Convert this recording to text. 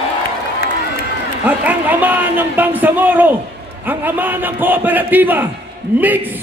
At ang ama ng Bangsamoro, ang ama ng kooperatiba, Mix.